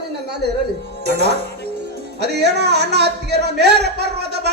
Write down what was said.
ನಿನ್ನ ಮೇಲೆ ಇರಲಿ. ಅಣ್ಣ, ಅದು ಏನೋ ಅಣ್ಣ ಅತ್ತಿಗೆರ ಮೇರೆ ಪರ್ವತ.